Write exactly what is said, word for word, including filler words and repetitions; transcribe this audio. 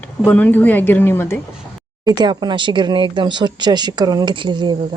बनवून घेऊया गिरणीमध्ये. इथे आपण अशी गिरणी एकदम स्वच्छ अशी करून घेतलेली आहे बघा.